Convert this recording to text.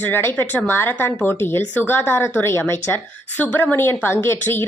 நடைபெற்ற மாரத்தான் போட்டியில் சுகாதாரத்துறை அமைச்சர் சுப்பிரமணியன் பங்கேற்று.